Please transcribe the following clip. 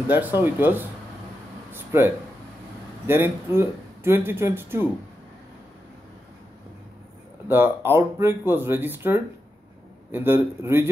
That's how it was spread. Then in 2022, the outbreak was registered in the region.